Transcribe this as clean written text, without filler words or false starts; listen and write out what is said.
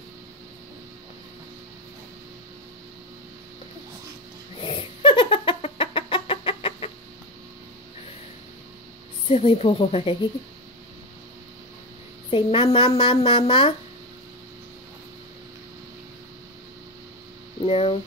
Silly boy. Say mama, mama, mama. No.